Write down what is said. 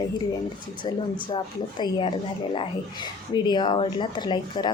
हिरव्या मिरचीचं लोणचं आपलं तयार झालेलं आहे. व्हिडिओ आवडला तर लाईक करा.